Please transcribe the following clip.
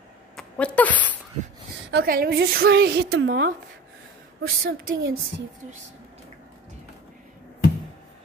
What the f? Okay, let me just try to get the mop or something and see if there's something up there.